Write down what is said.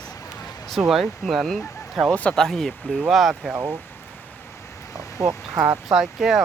สวยเหมือนแถวสัตหีบหรือว่าแถว พวกหาดทรายแก้ว